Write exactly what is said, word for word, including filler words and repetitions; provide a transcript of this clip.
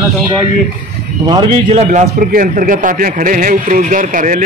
चाहूँगा ये घुमारवीं जिला बिलासपुर के अंतर्गत आप यहाँ खड़े हैं उप रोजगार कार्यालय।